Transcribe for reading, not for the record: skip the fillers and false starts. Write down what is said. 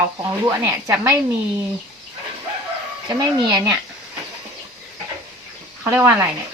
ของลัวะเนี่ยจะไม่มีอันเนี่ย เขาเรียกว่าอะไรเนี่ย